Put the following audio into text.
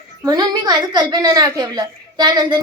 म्हणून मी माझं कल्पना नाव ठेवलं. त्यानंतर.